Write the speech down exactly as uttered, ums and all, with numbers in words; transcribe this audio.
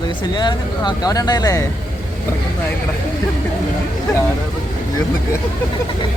ശല്യം നടക്കാൻ പറ്റണ്ടായില്ലേ?